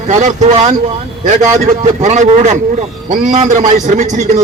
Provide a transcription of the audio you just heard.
കലർത്തുവാൻ ഏകാധിപത്യ ഭരണകൂടം ഒന്നാന്തരമായി ശ്രമിച്ചിരിക്കുന്നത്.